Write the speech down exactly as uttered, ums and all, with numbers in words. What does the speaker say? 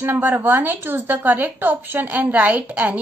Number one है, choose the correct option and write any.